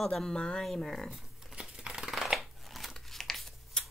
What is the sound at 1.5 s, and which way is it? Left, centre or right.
Scissors, centre.